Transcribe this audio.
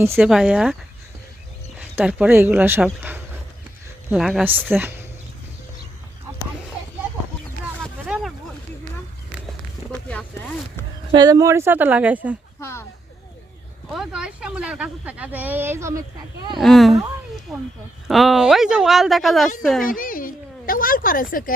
নিচে ভাইয়া, তারপরে এগুলা সব লাগাচ্ছে। এই যে মরিচা তো লাগাইছে। হ্যাঁ, ও শ্যামলার কাছে থাকে এই জমি থেকে। ও, ওই যে ওয়াল দেখা যাচ্ছে। ওয়াল করেছে।